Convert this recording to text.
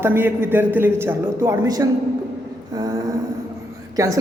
आता मी एक विद्यार्थीला विचारलं, तो ॲडमिशन कॅन्सल.